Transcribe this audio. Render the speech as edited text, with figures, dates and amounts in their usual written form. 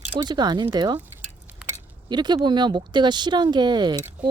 꼬지가 아닌데요? 이렇게 보면 목대가 실한 게.